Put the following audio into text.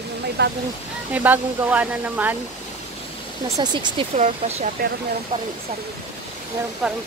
May bagong gawa na naman. Nasa 60 floor pa siya, pero meron pa rin.